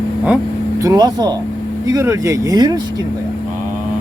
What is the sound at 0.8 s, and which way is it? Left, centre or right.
Speech, centre.